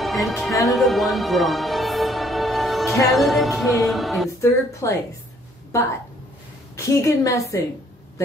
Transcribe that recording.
And Canada won bronze. Canada came in third place, but Keegan Messing, the